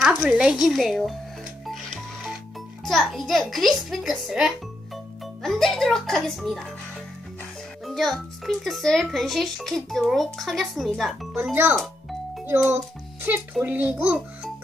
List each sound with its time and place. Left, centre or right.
0.3 s speech: centre
1.7 s music: centre
2.8 s speech: centre
7.8 s a child's voice: centre
11.5 s a child's voice: right